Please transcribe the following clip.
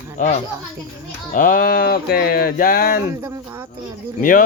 Oh. Okay, dyan. Ramdam ka ate nga dili. Mio.